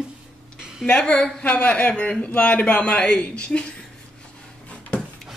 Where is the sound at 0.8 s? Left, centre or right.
Centre.